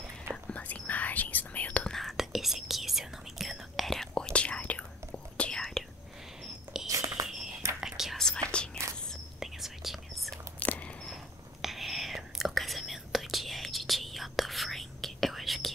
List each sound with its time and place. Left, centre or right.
0.5 s whispering: centre
1.9 s whispering: centre
6.4 s biting: centre
7.2 s a sound: right
7.8 s whispering: centre
8.4 s whispering: right
9.4 s whispering: centre
10.6 s a sound: left
11.6 s whispering: centre